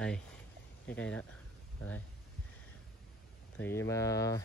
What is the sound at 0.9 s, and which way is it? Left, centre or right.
Speech, centre.